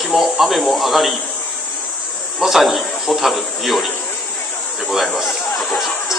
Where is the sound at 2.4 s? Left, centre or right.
Centre.